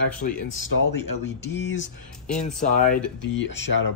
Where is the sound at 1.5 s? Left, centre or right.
Left.